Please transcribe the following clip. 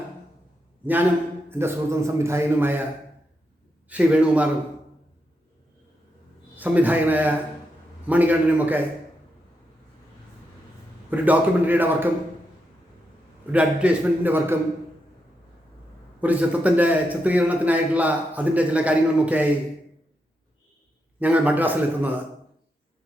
ഞാനും എന്റെ സുഹൃത്തും സംവിധായകനുമായ ശ്രീ വേണുകുമാറും സംവിധായകനായ മണികണ്ഠനുമൊക്കെ ഒരു ഡോക്യുമെന്ററിയുടെ വർക്കും ഒരു അഡ്വർടൈസ്മെൻറ്റിന്റെ വർക്കും ഒരു ചിത്രത്തിന്റെ ചിത്രീകരണത്തിനായിട്ടുള്ള അതിന്റെ ചില കാര്യങ്ങളുമൊക്കെയായി ഞങ്ങൾ മദ്രാസിലെത്തുന്നത്.